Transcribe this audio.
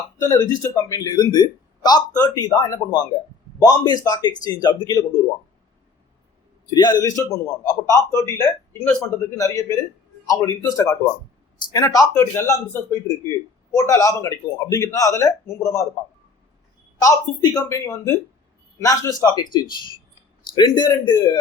அத்தனை ரெஜிஸ்டர் கம்பெனில இருந்து டாப் 30 தான் என்ன பண்ணுவாங்க, பாம்பே ஸ்டாக் எக்ஸ்சேஞ்ச் அப்படி கீழே கொண்டு வருவாங்க. சரியா? ரிஜிஸ்டர் பண்ணுவாங்க. அப்போ டாப் 30ல இன்வெஸ்ட் பண்றதுக்கு நிறைய பேர் அவங்களோட இன்ட்ரெஸ்ட்டை காட்டுவாங்க. ஏன்னா டாப் 30 நல்லா அந்த பிசினஸ் போயிட்டு இருக்கு, போட்டா லாபம் கிடைக்கும் அப்படிங்கிறதுனால அதுல மும்முரமா இருப்பாங்க. டாப் 50 கம்பெனி வந்து national stock exchange. ரெண்டே ரெண்டு.